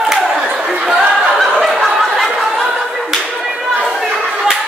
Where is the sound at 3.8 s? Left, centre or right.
Centre.